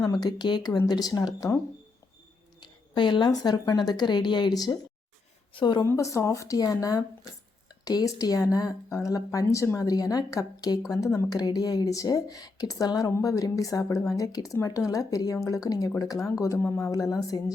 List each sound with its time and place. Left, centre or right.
0.0 s a woman's voice: left
2.6 s a woman's voice: left
5.5 s a woman's voice: left
5.9 s speech: left
11.3 s speech: left
16.6 s speech: left
16.9 s speech: left